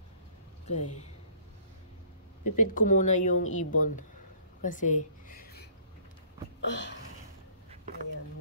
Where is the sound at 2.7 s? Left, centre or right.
Left.